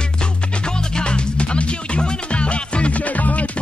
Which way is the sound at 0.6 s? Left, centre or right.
Left.